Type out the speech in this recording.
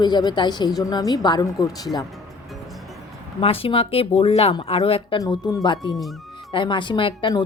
হয়ে যাবে, তাই সেই জন্য আমি বারণ করছিলাম। মাসিমাকে বললাম আরও একটা নতুন বাতি নিন, তাই মাসিমা একটা।